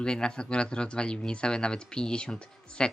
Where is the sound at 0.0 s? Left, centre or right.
Centre.